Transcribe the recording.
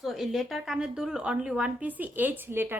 তো এই লেটার কানের দুল অনলি ওয়ান পিসই এইচ লেটার।